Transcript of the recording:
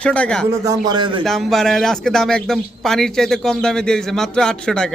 টাকা। এগুলো দাম বাড়ায় দেয়। দাম বাড়ায়, আজকে দাম একদম পানির চাইতে কম দামে দিয়ে দিয়েছে, মাত্র 800 টাকা।